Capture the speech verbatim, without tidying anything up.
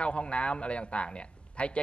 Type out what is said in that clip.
เข้าห้องน้ำอะไรต่างๆเนี่ยให้